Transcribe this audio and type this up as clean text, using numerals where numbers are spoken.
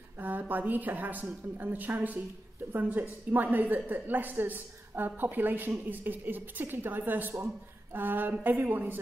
by the EcoHouse and the charity that runs it. You might know that Leicester's population is a particularly diverse one. Everyone is